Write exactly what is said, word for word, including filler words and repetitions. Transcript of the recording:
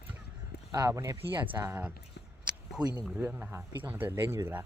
อ่าวันนี้พี่อยากจะคุยหนึ่งเรื่องนะคะ พี่กำลังเดินเล่นอยู่อีกแล้ว